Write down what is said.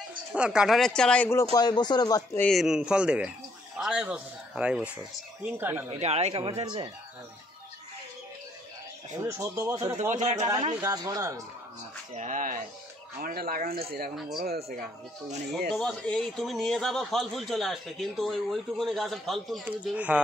কাঁঠালের চারা এগুলো কয় বছরে এই ফল দেবে? 2.5 বছর। 2.5 বছর। তিন কাঁঠাল। এটা 2.5 বছর যে? এমনি 14 বছরে ফল ধরবে, রাখলে গাছ বড় হবে না। আচ্ছা, আমার এটা লাগানো আছে, এরকম বড় হয়েছে গাছ, মানে ইয়ে। 14 বছর এই তুমি নিয়ে যাবা, ফল ফুল চলে আসবে, কিন্তু ওইটুকুনি গাছে ফল ফুল তুমি। হ্যাঁ।